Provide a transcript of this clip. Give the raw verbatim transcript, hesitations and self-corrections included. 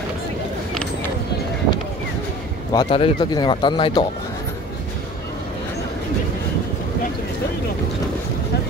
渡れる時に渡んないと。